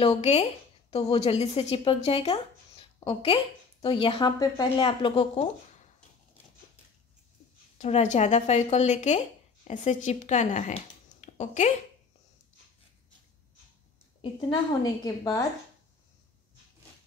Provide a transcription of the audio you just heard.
लोगे तो वो जल्दी से चिपक जाएगा। ओके, तो यहाँ पे पहले आप लोगों को थोड़ा ज़्यादा फेविकॉल लेके ऐसे चिपकाना है। ओके, इतना होने के बाद।